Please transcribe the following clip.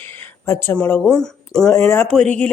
പച്ചമുളകും ഞാൻ ഇപ്പോൾ 1 കിലോ.